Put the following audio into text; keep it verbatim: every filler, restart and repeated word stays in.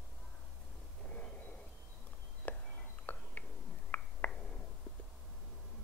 Так.